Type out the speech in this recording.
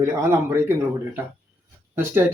ആ നമ്പറേക്ക് നിങ്ങൾ വിടുക കേട്ടോ. നെക്സ്റ്റ്.